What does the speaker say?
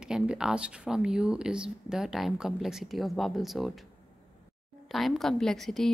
Can be asked from you is the time complexity of Bubblesort. Time complexity